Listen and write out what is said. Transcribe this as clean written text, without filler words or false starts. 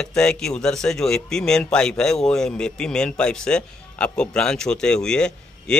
लगता है कि उधर से जो AP main pipe है वो AP main pipe से आपको ब्रांच होते हुए ये।